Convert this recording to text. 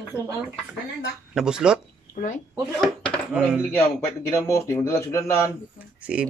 Nabuslot? Tuloy? Ano hilig niya, magpait ng ginamos, di magdalag sudanan. Si.